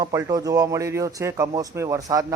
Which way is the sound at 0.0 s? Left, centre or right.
Centre.